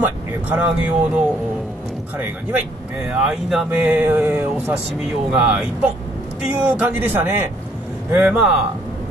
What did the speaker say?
枚、唐揚げ用のカレーが2枚、アイナメお刺身用が1本っていう感じでしたね。まあ。